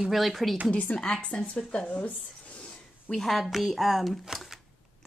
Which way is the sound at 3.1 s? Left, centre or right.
Centre.